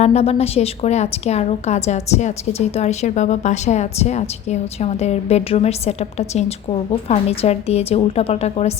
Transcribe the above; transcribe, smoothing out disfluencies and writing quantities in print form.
রান্নাবান্না শেষ করে আজকে আরও কাজ আছে। আজকে যেহেতু আরিশের বাবা বাসায় আছে, আজকে হচ্ছে আমাদের বেডরুমের সেট আপটা চেঞ্জ করব। ফার্নিচার দিয়ে যে উল্টাপাল্টা করে।